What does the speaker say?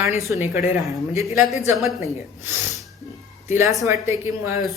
आणि सुनेकडे राहणं, म्हणजे तिला ते जमत नाही आहे. तिला असं वाटतंय की.